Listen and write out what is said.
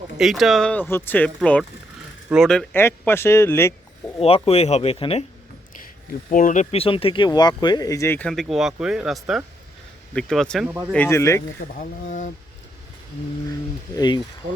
এইটা হচ্ছে প্লট। প্লটের এক পাশে লেক ওয়াকওয়ে হবে এখানে, প্লটের পিছন থেকে ওয়াকওয়ে, এই যে এইখান থেকে ওয়াকওয়ে রাস্তা দেখতে পাচ্ছেন, এই যে লেক, এই।